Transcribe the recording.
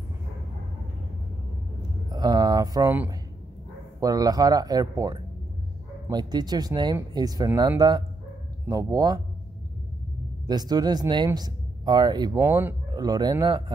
From Guadalajara Airport. My teacher's name is Fernanda Novoa. The students' names are Yvonne, Lorena,